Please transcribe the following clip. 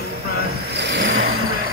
Price.